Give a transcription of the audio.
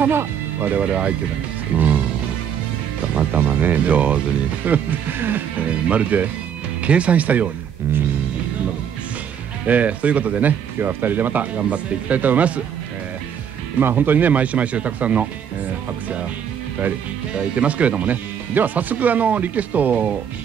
ま我々は空いてたんです。うん、たまたまね、上手に。まるで計算したように。そういうことでね、今日は2人でまた頑張っていきたいと思います。まあ本当にね、毎週毎週たくさんの、ファックスやお便りいただいてますけれどもね。では早速リクエストを。